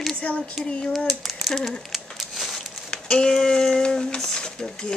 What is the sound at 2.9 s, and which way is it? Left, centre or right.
Speech, centre.